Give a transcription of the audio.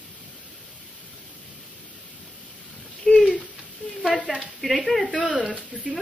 ¿Qué? Falta, pero hay para todos. Pusimos.